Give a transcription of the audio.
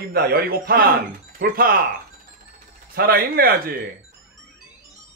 입니다. 여리고판 돌파. 살아있네 아직.